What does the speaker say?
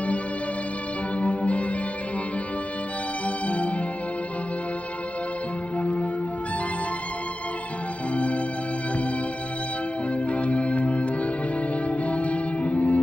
(no speech)